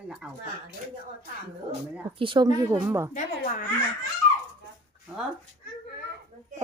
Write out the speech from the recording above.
เอา ผักขี้ส้มขี้ขมบ่ ได้ผักหวานบ่ ฮะ